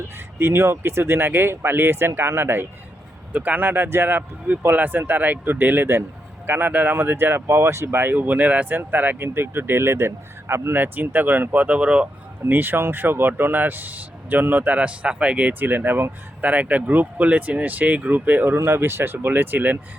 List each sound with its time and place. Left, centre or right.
0.3 s speech: right
3.3 s speech: right
12.4 s speech: right
18.5 s speech: right